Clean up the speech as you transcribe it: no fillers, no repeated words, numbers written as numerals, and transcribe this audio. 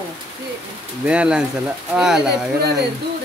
Sí. Vean la ensalada. Ah, la gran.